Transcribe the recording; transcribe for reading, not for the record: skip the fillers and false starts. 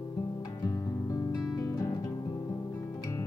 (no speech)